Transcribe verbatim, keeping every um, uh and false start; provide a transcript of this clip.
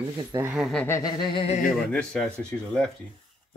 Look at that. You get her on this side since she's a lefty.